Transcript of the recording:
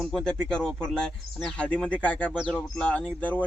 कोणकोणत्या पिकावर वापरला आहे आणि हळदीमध्ये काय काय बदल वापरला आणि दरवर्षी.